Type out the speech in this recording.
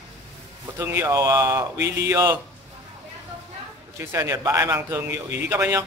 Một thương hiệu Wilier, chiếc xe Nhật bãi mang thương hiệu Ý các bác nhá.